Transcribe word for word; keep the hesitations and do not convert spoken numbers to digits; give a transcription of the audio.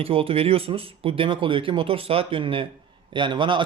iki voltu veriyorsunuz. Bu demek oluyor ki motor saat yönüne, yani vana.